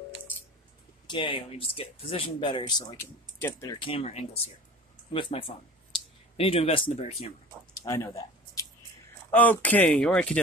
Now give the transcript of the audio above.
Okay, let me just get positioned better so I can get better camera angles here with my phone. I need to invest in a better camera. I know that. Okay, or I could